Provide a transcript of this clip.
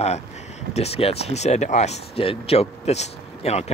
diskettes. He said, I joke, this, you know,